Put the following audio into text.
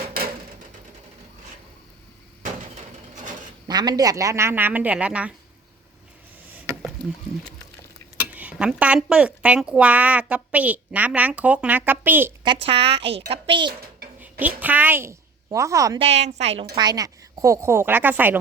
น้ำมันเดือดแล้วนะ น้ำมันเดือดแล้วนะ น้ำตาลปึก แตงกวากะปิ น้ำล้างครกนะกะปิกระชายกะปิ พริกไทย หัวหอมแดงใส่ลงไปเนี่ยโขกๆแล้วก็ใส่ลง